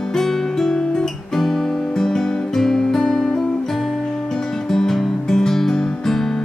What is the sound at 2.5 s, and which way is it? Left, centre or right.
Music, centre.